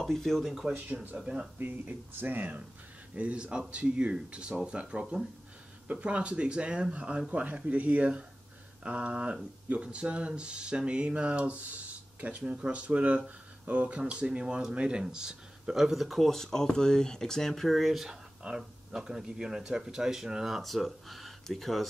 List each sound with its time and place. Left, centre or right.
0.0 s speech: centre
1.1 s speech: centre
1.6 s speech: right
3.2 s speech: right; by 18.0 s centre
18.4 s speech: centre